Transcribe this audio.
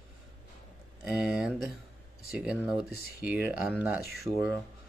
And as you can notice here, I'm not sure